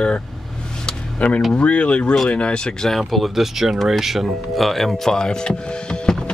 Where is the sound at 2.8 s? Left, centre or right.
Centre.